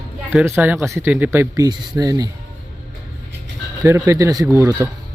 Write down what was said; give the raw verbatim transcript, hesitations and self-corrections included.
Pero sayang kasi twenty-five pieces na yun eh. Pero pwede na siguro to.